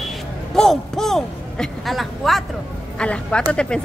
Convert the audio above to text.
¡Pum, pum! A las 4. A las 4 te pensé.